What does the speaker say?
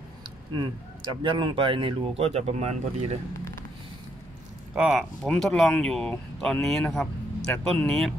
จับยัดลงไปในรูก็จะประมาณพอดีเลย ก็ผมทดลองอยู่ตอนนี้นะครับ แต่ต้นนี้